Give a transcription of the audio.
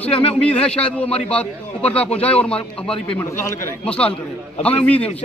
से हमें उम्मीद है शायद वो हमारी बात ऊपर तक पहुंचाए और हमारी पेमेंट मसला हल करें, हमें उम्मीद है।